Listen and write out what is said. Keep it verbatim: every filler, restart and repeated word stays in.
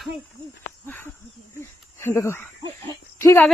দেখো ঠিক আগে।